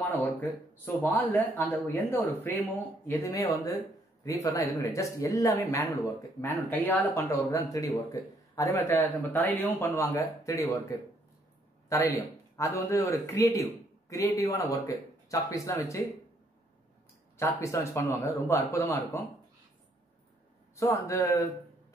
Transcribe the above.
Work. So வாலில் அந்த எந்த ஒரு ஃப்ரேமும் எதுவுமே வந்து ரீஃபர்லாம் எதுவுமே கிடையாது. ஜஸ்ட் எல்லாமே manual work, manual கையால் பண்ணுற ஒர்க்கு தான் 3D work. அதே மாதிரி நம்ம தரையிலையும் பண்ணுவாங்க 3D work, தரையிலையும். அது வந்து ஒரு கிரியேட்டிவான ஒர்க்கு. சாக் பீஸ்லாம் வச்சு பண்ணுவாங்க, ரொம்ப அற்புதமாக இருக்கும். ஸோ அந்த